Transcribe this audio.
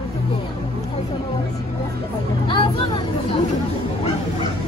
あ、そうなんですか。